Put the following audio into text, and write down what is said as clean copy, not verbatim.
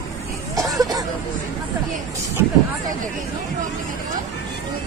Yes. No problem at all.